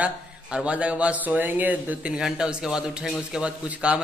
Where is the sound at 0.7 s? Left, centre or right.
Right.